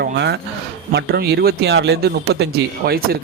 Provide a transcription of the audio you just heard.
மற்றும் 26லேருந்து 35 வயசு.